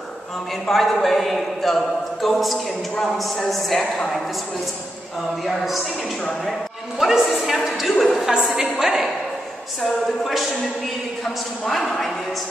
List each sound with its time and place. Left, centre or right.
0.7 s speech: centre
5.5 s speech: centre
7.0 s speech: centre
8.5 s a woman's voice: centre
9.8 s speech: centre
11.6 s speech: centre